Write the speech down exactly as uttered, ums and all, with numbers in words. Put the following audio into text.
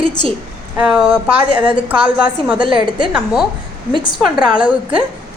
பிரித்து பாதி, அதாவது கால்வாசி முதல்ல எடுத்து நம்ம மிக்ஸ் பண்ணுற அளவுக்கு.